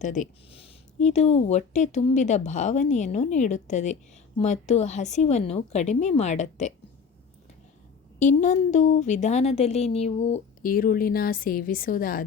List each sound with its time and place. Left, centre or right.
0.0 s a woman's voice: left
8.2 s a woman's voice: left